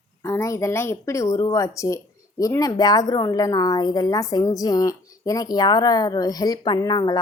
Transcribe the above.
ஆனால் இதெல்லாம் எப்படி உருவாச்சு, என்ன பேக்ரவுண்டில் நான் இதெல்லாம் செஞ்சேன், எனக்கு யார் யார் ஹெல்ப் பண்ணாங்களா?